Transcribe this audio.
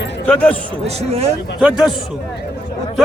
1400, 1400।